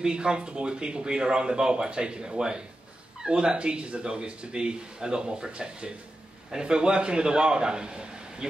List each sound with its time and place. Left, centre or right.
0.1 s speech: right